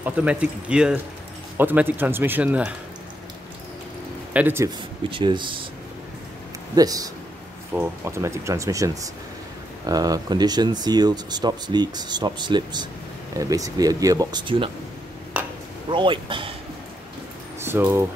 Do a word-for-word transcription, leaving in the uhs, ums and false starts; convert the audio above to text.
Automatic gear, automatic transmission uh, additive, which is this for automatic transmissions. Uh, condition seals, stops leaks, stops slips, and basically a gearbox tune-up. Right. So.